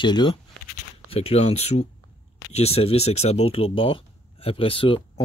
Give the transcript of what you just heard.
Qu'il y a là. Fait que là, en dessous, il y a sa vis avec sa bolt l'autre bord. Après ça,